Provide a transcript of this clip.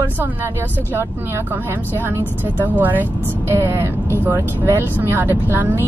Somnade jag såklart när jag kom hem så jag hann inte tvätta håret igår kväll som jag hade planerat.